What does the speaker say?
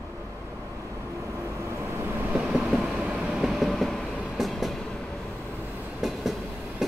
(no speech)